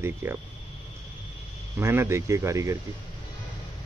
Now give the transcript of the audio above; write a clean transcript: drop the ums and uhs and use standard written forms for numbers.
देखिए आप मेहनत देखिए कारीगर की।